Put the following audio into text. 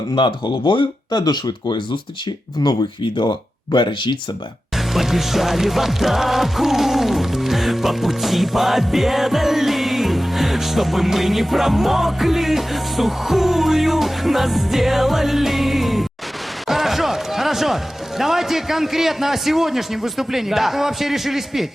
Над головою та до швидкої зустрічі в нових відео. Бережіть себе. Побежали в атаку, по пути пообедали, чтобы мы не промокли, сухую нас сделали. Хорошо, хорошо. Давайте конкретно о сегодняшнем выступлении. Как вы вообще решили спеть?